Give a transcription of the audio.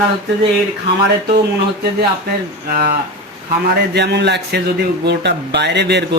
হচ্ছে যে এর খামারে তো মনে হচ্ছে যে আপনার খামারে যেমন লাগছে, যদি গরুটা বাইরে বের।